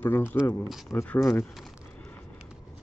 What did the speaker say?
Pronounce that, but I tried.